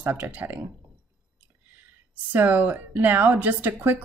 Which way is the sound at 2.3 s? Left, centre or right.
Right.